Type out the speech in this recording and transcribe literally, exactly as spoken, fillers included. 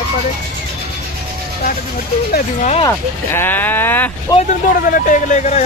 काट दूंगा, तू ले दूंगा। ओ इधर थोड़ा सा टेक लेकर।